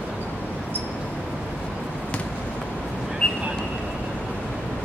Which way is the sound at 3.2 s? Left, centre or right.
Left.